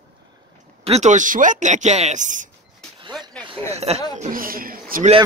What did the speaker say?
Plutôt chouette la caisse! Chouette la caisse, hein? Tu voulais